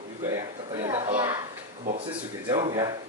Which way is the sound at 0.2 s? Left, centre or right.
Centre.